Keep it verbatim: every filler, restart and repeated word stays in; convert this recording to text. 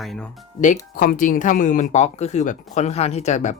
เนาะ deck ความจริงถ้ามือมันป๊อกก็คือแบบค่อนข้างที่จะแบบ